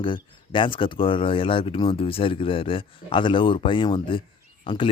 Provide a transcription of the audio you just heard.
அங்கே டான்ஸ் கற்றுக்க வர எல்லாருக்கிட்டுமே வந்து விசாரிக்கிறாரு. அதில் ஒரு பையன் வந்து, அங்கிள்.